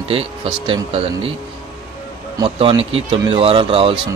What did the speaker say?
అంటే first time కాదండి, మొత్తానికి 9 వారాలు రావాల్సి.